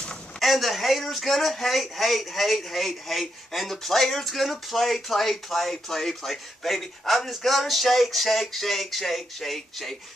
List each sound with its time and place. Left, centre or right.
0.4 s speech: centre